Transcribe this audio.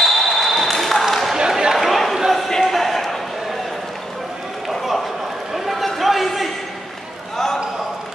Don't let the throw easy.